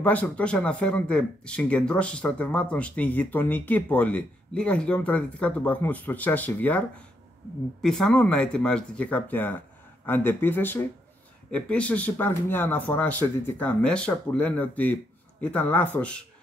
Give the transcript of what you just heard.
Εν πάση περιπτώσει, αναφέρονται συγκεντρώσεις στρατευμάτων στην γειτονική πόλη, λίγα χιλιόμετρα δυτικά του Μπαχμούτ, στο Τσάσιβ Γιάρ, πιθανόν να ετοιμάζεται και κάποια αντεπίθεση. Επίσης υπάρχει μια αναφορά σε δυτικά μέσα που λένε ότι ήταν λάθος.